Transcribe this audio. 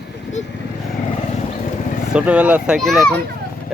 ছোটবেলার সাইকেল এখন।